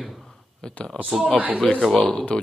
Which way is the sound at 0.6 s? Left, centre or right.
Left.